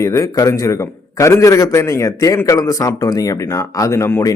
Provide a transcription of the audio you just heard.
இது கருஞ்சீரகம். கருஞ்சீரகத்தை நீங்கள் தேன் கலந்து சாப்பிட்டு வந்தீங்க அப்படின்னா அது நம்முடைய